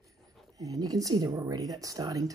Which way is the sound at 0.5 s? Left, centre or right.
Centre.